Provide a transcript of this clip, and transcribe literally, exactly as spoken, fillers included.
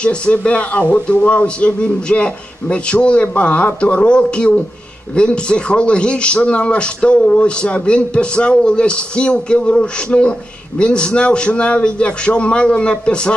Себе, а готувався він вже, ми чули, багато років. Він психологічно налаштовувався, він писав листівки вручну, він знав, що навіть якщо мало написати,